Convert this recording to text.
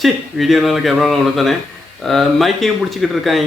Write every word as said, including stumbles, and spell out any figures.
C வீடியோனால கேமராலாம் ஒன்று தானே. மைக்கையும் பிடிச்சிக்கிட்டு இருக்காங்க.